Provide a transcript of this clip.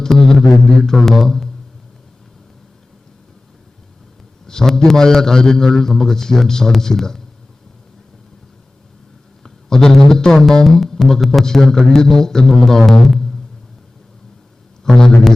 കണ്ടെത്തുന്നതിന് വേണ്ടിയിട്ടുള്ള സാധ്യമായ കാര്യങ്ങൾ നമുക്ക് ചെയ്യാൻ സാധിച്ചില്ല. അതൊരു നിമിത്തമെണ്ണം നമുക്കിപ്പോൾ ചെയ്യാൻ കഴിയുന്നു എന്നുള്ളതാണ് കാണാൻ കഴിയുന്നത്.